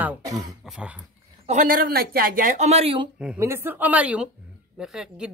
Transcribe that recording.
A faaxa. Oxene refna Thiadiaye, Omar Youm, ministre Omar Youm, maxey.